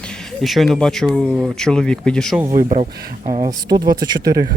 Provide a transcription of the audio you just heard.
І щойно бачу, чоловік підійшов, вибрав. 124.